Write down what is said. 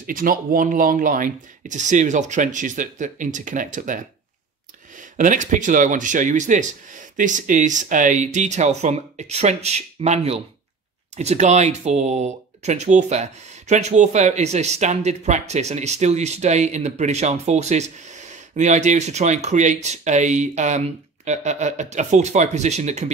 It's not one long line, it's a series of trenches that interconnect up there. And the next picture that I want to show you is this. This is a detail from a trench manual. It's a guide for trench warfare. Trench warfare is a standard practice and it is still used today in the British Armed Forces. And the idea is to try and create a fortified position that can be